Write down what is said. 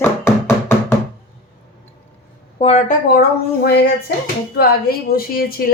কড়াটা গরম হয়ে গেছে, একটু আগেই বসিয়েছিলাম।